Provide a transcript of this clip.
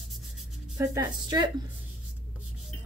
Put that strip.